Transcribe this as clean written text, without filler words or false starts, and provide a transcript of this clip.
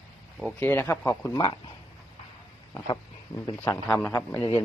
โอเคนะครับ ขอบคุณมาก นะครับ มันเป็นสั่งทำนะครับ ไม่ได้เรียน